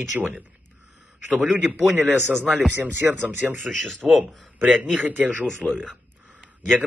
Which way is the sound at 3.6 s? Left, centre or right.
Centre.